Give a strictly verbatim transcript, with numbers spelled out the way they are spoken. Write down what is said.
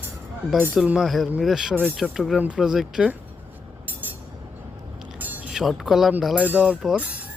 বাইতুল মাহের মিরেশ্বরাই চট্টগ্রাম প্রজেক্টে short column ঢালাই দেওয়ার পর।